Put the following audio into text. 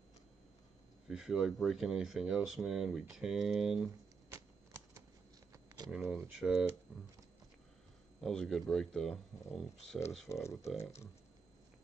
If you feel like breaking anything else, man, we can. Let me know in the chat. That was a good break, though. I'm satisfied with that.